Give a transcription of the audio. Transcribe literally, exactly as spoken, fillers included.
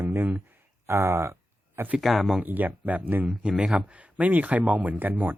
หนึ่ง แอฟริกามองอีกแบบหนึ่งเห็นไหมครับ ไม่มีใครมองเหมือนกันหมด